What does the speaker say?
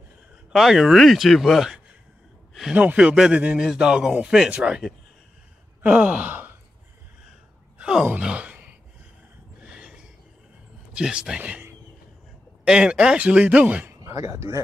I can reach it, but it don't feel better than this doggone fence right here. Oh, I don't know. Just thinking. And actually doing. I got to do that.